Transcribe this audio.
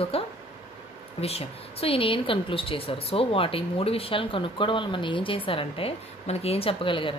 ఒక విషయం. సో ఈయన ఏం కన్క్లూడ్ చేశారు? సో what ఈ మూడు విషయాలను కనుక్కోవడం వల్ల మనం ఏం చేశారంటే మనకి ఏం చెప్పగలిగారు?